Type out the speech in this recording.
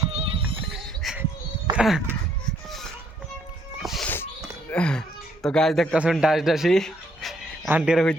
তো গাছ দেখতেছেন ডাস ডাসি আন্টির।